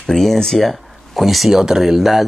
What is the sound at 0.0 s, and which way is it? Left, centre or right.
Speech, centre.